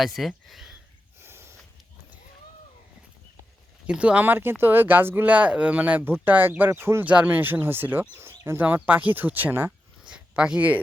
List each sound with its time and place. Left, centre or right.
0.0 s speech: centre
1.2 s snort: right
3.8 s speech: centre; by 7.0 s right
7.0 s speech: centre
10.1 s a sound: centre